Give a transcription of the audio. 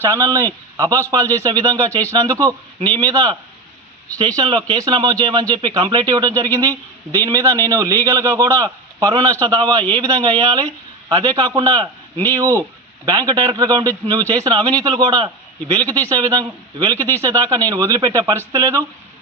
ఛానల్ని అబాస్పాలు చేసే విధంగా చేసినందుకు నీ మీద స్టేషన్లో కేసు నమోదు చేయమని చెప్పి కంప్లైంట్ ఇవ్వడం జరిగింది. దీని మీద నేను లీగల్గా కూడా పరువు నష్ట దావా ఏ విధంగా వేయాలి, అదే కాకుండా నీవు బ్యాంకు డైరెక్టర్గా ఉండి నువ్వు చేసిన అవినీతులు కూడా వెలికి తీసేదాకా నేను వదిలిపెట్టే పరిస్థితి లేదు.